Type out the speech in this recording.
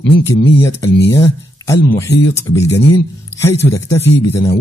من كمية المياه المحيط بالجنين، حيث تكتفي بتناول.